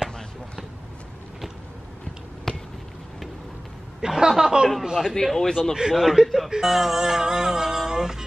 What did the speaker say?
Why are they always on the floor?